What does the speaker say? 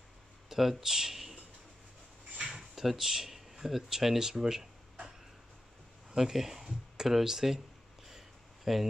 Touch, Chinese version. Okay, close it. And